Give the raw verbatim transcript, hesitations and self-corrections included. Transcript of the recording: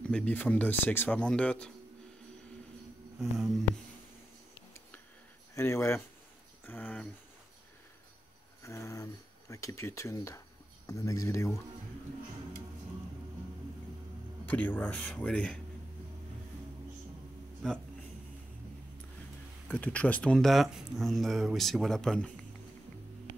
Maybe from the C X five hundred. Um, anyway, um, um, I keep you tuned on the next video. Pretty rough, really. But got to trust Honda, and uh, we see what happens.